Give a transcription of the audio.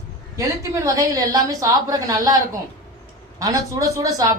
கெளுத்தி மீன் வகைகள் எல்லாமே சாப்பிட்றதுக்கு நல்லா இருக்கும். ஆனால் சுட சுட சாப்பிட்டா.